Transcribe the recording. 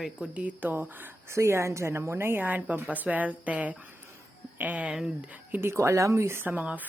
Ko dito. So yan, dyan na muna yan, pampaswerte. And hindi ko alam sa mga